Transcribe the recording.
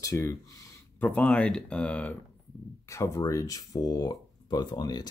To provide coverage for both on the